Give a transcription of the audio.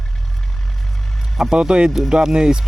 আপাতত এই দুটো আপনি।